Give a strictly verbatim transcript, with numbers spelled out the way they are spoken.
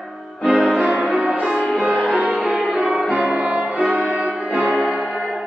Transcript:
(no speech)